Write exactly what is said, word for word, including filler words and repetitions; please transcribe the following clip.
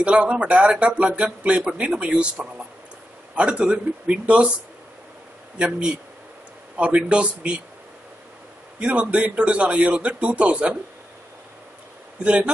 இதெல்லாம் வந்து நம்ம டைரெக்டாக plug and play பண்ணி நம்ம யூஸ் பண்ணலாம். அடுத்தது Windows M E or Windows Me. இது வந்து இன்ட்ரோடியூஸ் ஆன இயர் வந்து டூ தௌசண்ட். இதில் என்ன